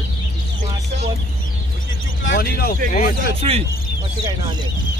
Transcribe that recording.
Money now. 3. What you got on there?